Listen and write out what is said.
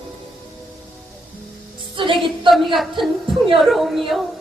쓰레기 더미 같은 풍요로움이요.